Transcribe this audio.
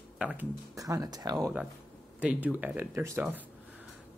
I can kind of tell that they do edit their stuff.